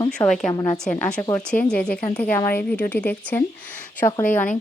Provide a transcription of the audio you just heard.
সবাই কেমন আছেন? আশা করছি যে যেখান থেকে আমার এই ভিডিওটি দেখছেন সকলেই অনেক।